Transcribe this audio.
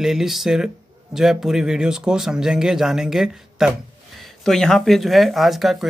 Playlist से जो है पूरी वीडियोस को समझेंगे, जानेंगे तब। तो यहाँ पे जो है आज का।